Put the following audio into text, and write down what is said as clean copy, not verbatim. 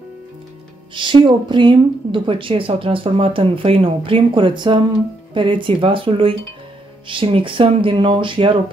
Și oprim, după ce s-au transformat în făină, oprim, curățăm pereții vasului și mixăm din nou și iar oprim.